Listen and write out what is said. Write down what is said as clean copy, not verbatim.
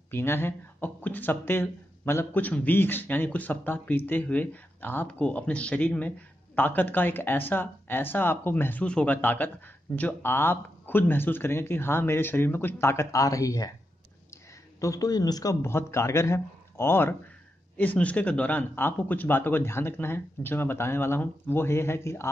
पीना है और कुछ सप्ताह मतलब कुछ वीक्स यानी कुछ सप्ताह पीते हुए आपको अपने शरीर में ताकत का एक ऐसा आपको महसूस होगा ताकत, जो आप खुद महसूस करेंगे कि हाँ मेरे शरीर में कुछ ताकत आ रही है। दोस्तों ये नुस्खा बहुत कारगर है और इस नुस्खे के दौरान आपको कुछ बातों का ध्यान रखना है जो मैं बताने वाला हूँ। वो ये है कि।